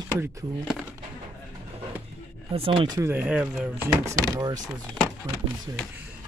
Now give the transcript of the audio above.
Pretty cool. That's the only two they have though, Jinx and Taurus' weapons here.